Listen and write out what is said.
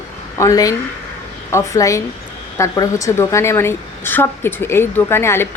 Online, offline, তারপরে হচ্ছে দোকানে, মানে সব কিছু এই দোকানে আলিফ।